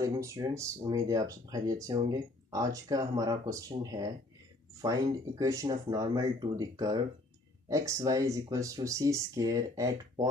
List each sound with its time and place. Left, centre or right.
0.0 s speech: centre